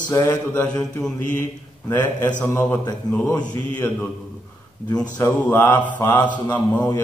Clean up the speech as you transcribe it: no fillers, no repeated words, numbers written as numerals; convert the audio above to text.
Certo da gente unir, né, essa nova tecnologia de um celular fácil na mão e